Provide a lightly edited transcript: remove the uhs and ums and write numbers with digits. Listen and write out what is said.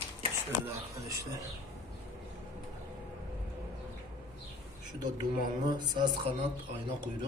Şöyle arkadaşlar. Şu da dumanlı saz kanat ayna kuyruk.